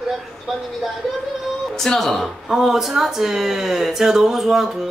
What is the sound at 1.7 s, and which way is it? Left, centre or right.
Speech, centre.